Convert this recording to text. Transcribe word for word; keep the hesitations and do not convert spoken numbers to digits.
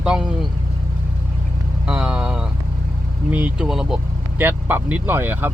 ต้อง อา มีจูนระบบแก๊สปรับนิดหน่อยอะครับ